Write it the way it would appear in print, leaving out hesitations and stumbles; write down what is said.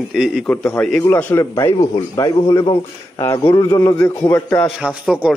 ই করতে হয়। এগুলো আসলে ব্যয়বহুল এবং গরুর জন্য যে খুব একটা স্বাস্থ্যকর।